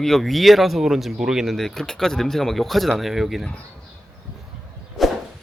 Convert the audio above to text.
여기가 위에라서 그런지 모르겠는데 그렇게까지 냄새가 막 역하진 않아요, 여기는.